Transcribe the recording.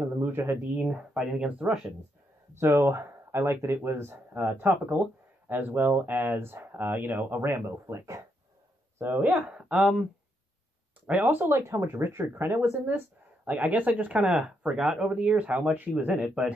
The Mujahideen fighting against the Russians. So I like that it was topical as well as, a Rambo flick. So yeah, I also liked how much Richard Crenna was in this. Like, I guess I just kind of forgot over the years how much he was in it, but